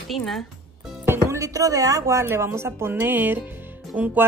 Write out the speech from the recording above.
En un litro de agua le vamos a poner un